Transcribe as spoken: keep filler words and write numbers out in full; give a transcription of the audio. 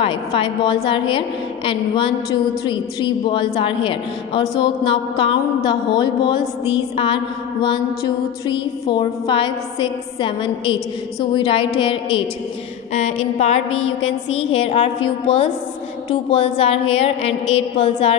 Five. Five balls are here and one, two, three, three balls are here. Also now count the whole balls. These are one, two, three, four, five, six, seven, eight. So we write here eight. Uh, in part B you can see here are few pearls. Two pearls are here and eight pearls are.